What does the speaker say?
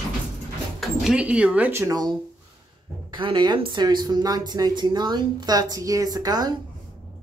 Completely original Kone M series from 1989, 30 years ago.